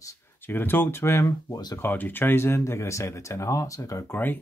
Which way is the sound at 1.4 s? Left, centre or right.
Left.